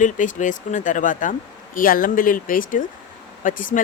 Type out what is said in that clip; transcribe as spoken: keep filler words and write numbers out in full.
వెల్లుల్లి పేస్ట్ వేసుకున్న తర్వాత ఈ అల్లం వెల్లుల్లి పేస్ట్ పచ్చి స్మెల్.